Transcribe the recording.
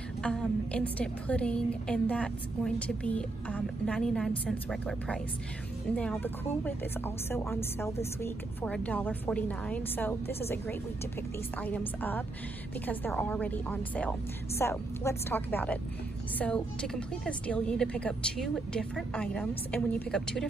Instant pudding, and that's going to be 99 cents regular price. Now the Cool Whip is also on sale this week for $1.49, so this is a great week to pick these items up because they're already on sale. So let's talk about it. So to complete this deal, you need to pick up two different items, and when you pick up two different